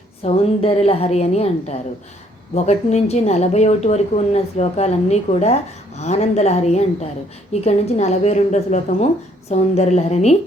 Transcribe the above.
సౌందర్యలహరి అని అంటారు. 1 నుంచి 41 వరకు ఉన్న శ్లోకాలన్నీ కూడా ఆనందలహరి అంటారు. ఇక్కడ నుంచి 42వ శ్లోకము సౌందర్యలహరిని.